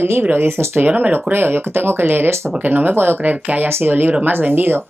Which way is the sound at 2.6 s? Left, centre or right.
Right.